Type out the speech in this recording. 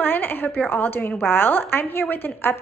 I hope you're all doing well. I'm here with an